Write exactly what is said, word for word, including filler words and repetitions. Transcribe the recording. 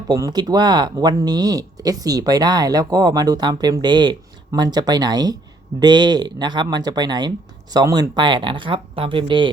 ผมคิดว่าวันนี้ เอส สี่ ไปได้แล้วก็มาดู time frame day มันจะไปไหน Day นะครับ มันจะไปไหน สองหมื่นแปดพัน นะครับ time frame day.